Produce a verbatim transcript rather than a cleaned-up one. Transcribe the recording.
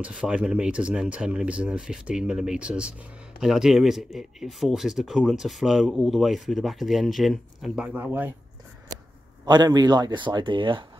To five millimeters and then ten millimeters and then fifteen millimeters. And the idea is it, it, it forces the coolant to flow all the way through the back of the engine and back that way. I don't really like this idea.